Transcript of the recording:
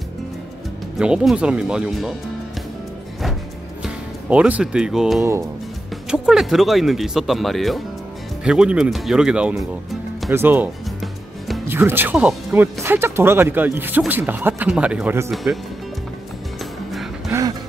영화 보는 사람이 많이 없나? 어렸을 때 이거 초콜릿 들어가 있는 게 있었단 말이에요. 100원이면 여러 개 나오는 거. 그래서 이걸 쳐! 그러면 살짝 돌아가니까 이게 조금씩 나왔단 말이에요, 어렸을 때.